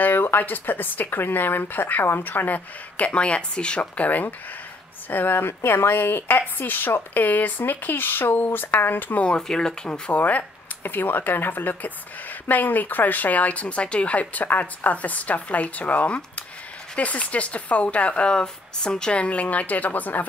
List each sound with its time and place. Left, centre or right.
0.0 s speech: left
3.1 s speech: left
5.1 s speech: left
9.5 s speech: centre
10.1 s speech: left
10.8 s speech: left